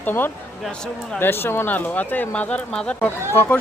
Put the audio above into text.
মন? 150 মন আলু। আচ্ছা, এই মাজার কখন?